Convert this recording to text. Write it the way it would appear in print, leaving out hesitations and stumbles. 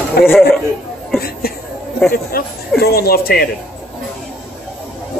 Throw one left-handed.